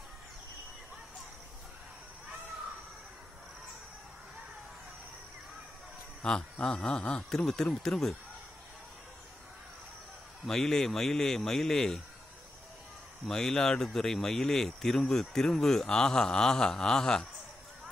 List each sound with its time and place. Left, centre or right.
6.2 s speech: centre
7.2 s speech: centre
10.4 s speech: centre
13.3 s speech: centre